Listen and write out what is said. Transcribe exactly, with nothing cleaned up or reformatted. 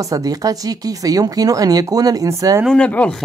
صديقتي، كيف يمكن أن يكون الإنسان نبع الخير؟